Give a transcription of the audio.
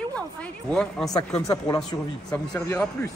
Où en fait? Tu vois, un sac comme ça pour la survie, ça vous servira plus.